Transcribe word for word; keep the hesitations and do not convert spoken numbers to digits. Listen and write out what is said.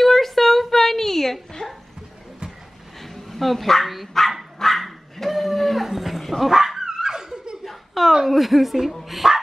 You are so funny. Oh, Perry. Oh, oh, Lucy.